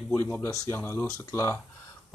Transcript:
2015 yang lalu setelah.